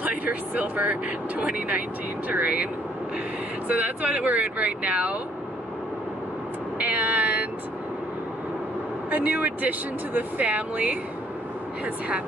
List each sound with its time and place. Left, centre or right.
0.0 s speech: right
6.8 s vehicle: right
9.1 s speech: right